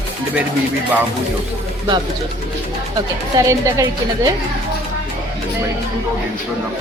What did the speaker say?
എന്റെ പേര് BB Babu Jose. Babu Jose. Okay sir, എന്താ കഴിക്കുന്നത്? പ്രോട്ടീൻസ്.